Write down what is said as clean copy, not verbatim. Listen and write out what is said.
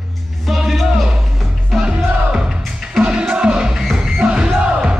सजिलो सजिलो सजिलो सजिलो।